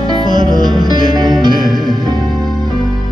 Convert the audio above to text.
Fără de nume.